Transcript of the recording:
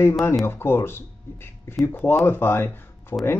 money, of course. If you qualify for any